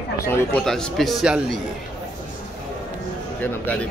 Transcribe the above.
Se yon repòtaj espesyal li ye. Ok, n ap gade.